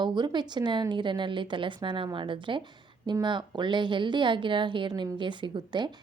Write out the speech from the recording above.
ಉಗುರು ಬೆಚ್ಚಗಿನ ನೀರಿನಲ್ಲಿ ತಲೆ ಸ್ನಾನ ಮಾಡಿದ್ರೆ ನಿಮ್ಮ ಒಳ್ಳೆ ಹೆಲ್ದಿ ಆಗಿರೋ ಹೇರ್ ನಿಮಗೆ ಸಿಗುತ್ತೆ.